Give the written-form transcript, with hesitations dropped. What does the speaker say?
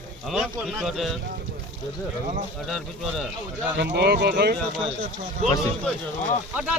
Hello, 75, 18 75. પછી.